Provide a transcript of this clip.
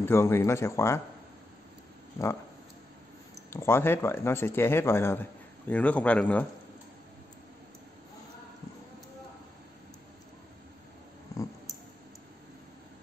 Thường thì nó sẽ khóa. Đó, khóa hết vậy, nó sẽ che hết vậy là nước không ra được nữa.